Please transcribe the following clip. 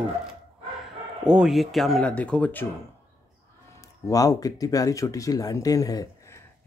ओ ये क्या मिला देखो बच्चों, वाह कितनी प्यारी छोटी सी लालटेन है।